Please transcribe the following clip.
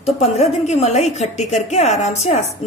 तो 15 दिन की मलाई इकट्ठी करके आराम से।